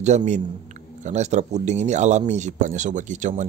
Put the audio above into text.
Jamin, karena ekstrak puding ini alami sifatnya Sobat Kicauman.